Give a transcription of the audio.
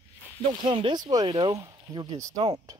Don't come this way though, you'll get stomped.